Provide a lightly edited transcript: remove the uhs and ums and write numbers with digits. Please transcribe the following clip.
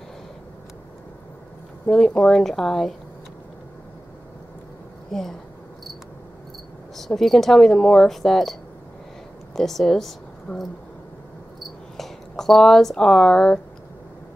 Really orange eye. Yeah. So if you can tell me the morph that this is. Claws are